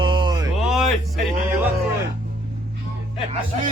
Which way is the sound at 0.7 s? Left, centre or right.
Centre.